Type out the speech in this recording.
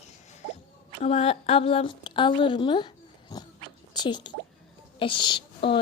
Ama ablam alır mı? Çek. Eş o.